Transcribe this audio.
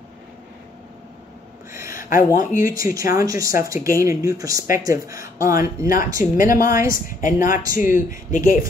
I want you to challenge yourself to gain a new perspective on not to minimize and not to negate.